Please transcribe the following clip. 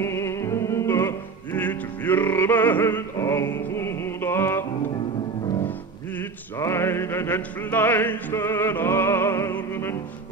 It wirbelt auf und ab mit seinen entfleischten Armen.